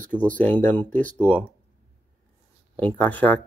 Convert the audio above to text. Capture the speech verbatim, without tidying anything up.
Que você ainda não testou, ó. Vai encaixar.